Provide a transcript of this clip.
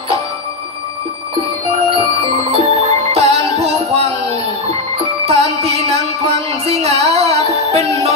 ท่านผู้ฟัง ท่านที่นั่งฟังสิงหาเป็น